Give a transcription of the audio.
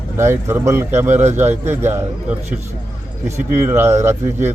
Night thermal camera जे आहे ते द्या, तर CCTV रात्री जे.